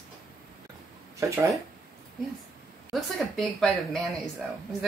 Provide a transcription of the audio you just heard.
Should I try it? Yes. It looks like a big bite of mayonnaise, though.